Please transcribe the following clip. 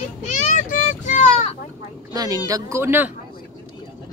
Naning dagko na.